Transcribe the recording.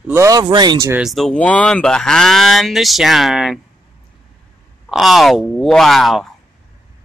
Love Rangers, the one behind the shine. Oh, wow.